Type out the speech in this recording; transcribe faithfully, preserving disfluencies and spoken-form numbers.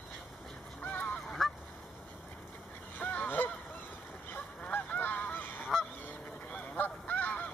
(no speech)